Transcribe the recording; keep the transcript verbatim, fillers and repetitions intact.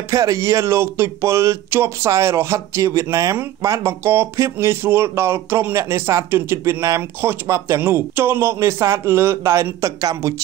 ភរិយាលោកទូចពលជាប់ខ្សែរហិតជាវៀតណាម បានបង្កភាពងាយស្រួលដល់ក្រុមអ្នកនេសាទជនជាតិវៀតណាមខុសច្បាប់ទាំងនោះចូលមកនេសាទលើដែនទឹកកម្ពុជា។